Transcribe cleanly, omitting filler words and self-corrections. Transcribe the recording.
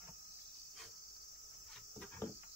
(no speech)